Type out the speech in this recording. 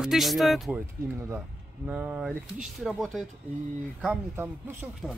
Тысяч стоит? Выходит, именно, да. На электричестве работает, и камни там, ну все как надо.